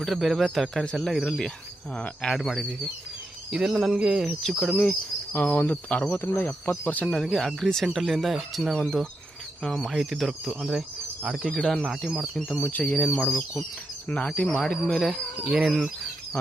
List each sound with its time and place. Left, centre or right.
0.0 s speech: centre
4.9 s speech: left
6.1 s speech: left
6.7 s speech: left
7.1 s speech: centre
10.7 s speech: centre
11.5 s speech: centre
12.9 s speech: left
13.1 s speech: centre
14.1 s speech: left; by 15.9 s centre